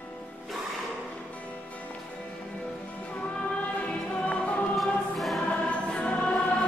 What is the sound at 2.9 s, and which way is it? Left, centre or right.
Music, centre.